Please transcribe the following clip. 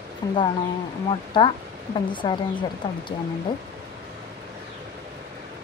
എന്താണ് മുട്ട പഞ്ചസാരയും ചേർത്ത് അടിക്കാനുണ്ട്.